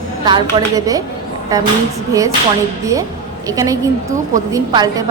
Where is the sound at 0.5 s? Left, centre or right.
Centre.